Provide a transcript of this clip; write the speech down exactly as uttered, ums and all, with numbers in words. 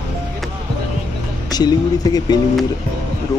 শিলিগুড়ি থেকে পেলিংয়ের।